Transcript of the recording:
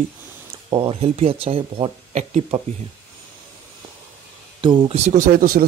और हेल्थ भी अच्छा है, बहुत एक्टिव पपी है। तो किसी को चाहिए तो।